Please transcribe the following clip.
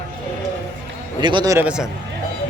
এটা কত করে বেচেন?